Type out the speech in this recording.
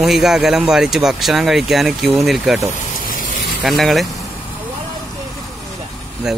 സാമൂഹിക അകലം പാലിച്ച് ഭക്ഷണം കഴിക്കാൻ ക്യൂ നിൽക്കുക കേട്ടോ. കണ്ടങ്ങള്.